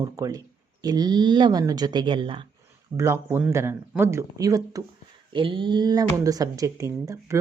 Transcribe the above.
ನೋಡ್ಕೊಳ್ಳಿ ಎಲ್ಲವನ್ನು ಜೊತೆಗೆಲ್ಲ. ಬ್ಲಾಕ್ ಒಂದರನ್ನು ಮೊದಲು ಇವತ್ತು ಎಲ್ಲ ಒಂದು ಸಬ್ಜೆಕ್ಟಿಂದ.